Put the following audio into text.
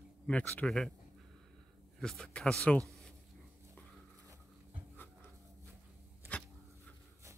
Next to it is the castle.